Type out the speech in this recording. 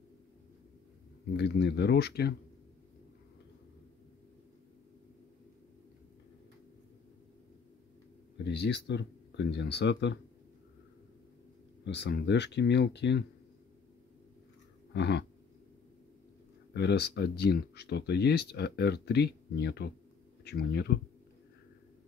Видны дорожки. Резистор, конденсатор, СМДшки мелкие. Ага. RS1 что-то есть, а R3 нету. Почему нету?